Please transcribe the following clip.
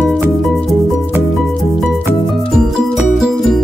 (no speech)